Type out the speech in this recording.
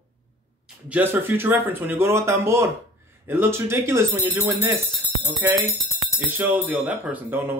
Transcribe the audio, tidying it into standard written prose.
Just for future reference, when you go to a tambor, it looks ridiculous when you're doing this, okay? It shows, yo, that person don't know.